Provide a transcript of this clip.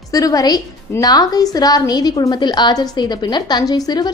சிறுவரை நாகை சிறார் நீதி குழுமத்தில் ஆஜர் செய்த பின்னர் தஞ்சை சிறுவர்